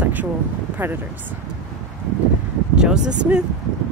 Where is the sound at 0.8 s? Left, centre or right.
Right.